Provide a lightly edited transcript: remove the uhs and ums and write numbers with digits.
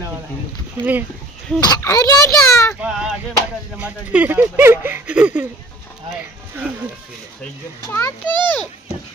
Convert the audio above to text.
જય માતાજી, માતાજી. થઈ ગયો.